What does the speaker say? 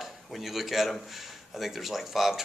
When you look at them, I think there's like 5